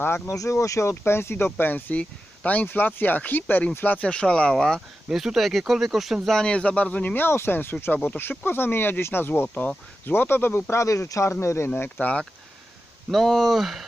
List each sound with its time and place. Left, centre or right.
0.0 s speech: left
0.3 s speech: left; by 4.8 s centre
5.0 s speech: centre
6.3 s speech: centre; by 10.8 s left
10.8 s speech: left
11.9 s speech: centre
13.1 s speech: centre